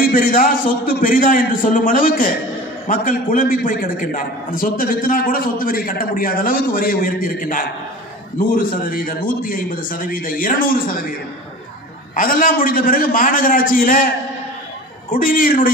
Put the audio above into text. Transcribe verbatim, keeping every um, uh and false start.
பெரிதா சொத்து பெரிதா என்று சொல்லும் அளவுக்கு மக்கள் குழம்பி போய் கிடக்கின்றார். அந்த சொத்தை வித்துனா கூட சொத்து வரியை கட்ட முடியாத அளவுக்கு வரியை உயர்த்தி இருக்கின்றார். நூறு சதவீதம், நூத்தி ஐம்பது சதவீதம், இருநூறு சதவீதம். அதெல்லாம் முடிந்த பிறகு மாநகராட்சியில குடிநீரினுடைய